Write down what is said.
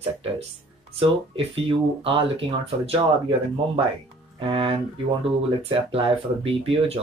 Sectors. So if you are looking out for a job, you're in Mumbai and you want to, let's say, apply for a BPO job.